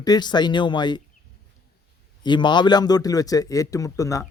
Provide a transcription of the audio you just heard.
British സൈന്യവുമായി ഈ മാവിലാംതോട്ടിൽ വെച്ച് ഏറ്റുമുട്ടുന്ന